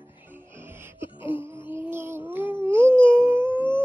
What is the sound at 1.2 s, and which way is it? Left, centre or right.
Wail, centre.